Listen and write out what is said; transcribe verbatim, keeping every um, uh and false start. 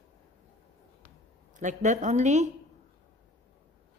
Like that only?